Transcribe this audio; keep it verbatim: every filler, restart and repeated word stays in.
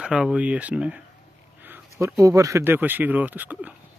ख़राब हुई है इसमें। और ऊपर फिर देखो इसकी ग्रोथ, उसको।